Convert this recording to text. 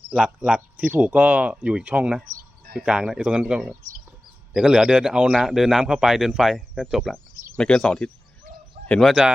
หลักที่ผูกก็อยู่อีกช่องนะคือกลางนะไอ้ตรงนั้นก็ เดี๋ยวก็เหลือเดินเอานะเดินน้ำเข้าไปเดินไฟก็จบละไม่เกิน2 อาทิตย์ เห็นว่าจะ